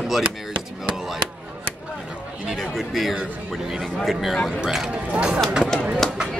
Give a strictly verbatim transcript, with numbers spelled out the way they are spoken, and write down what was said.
Bloody Marys to Miller Lite. You know, you need a good beer when you're eating good Maryland crab.